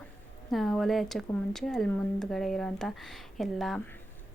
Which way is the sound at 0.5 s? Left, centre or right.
Centre.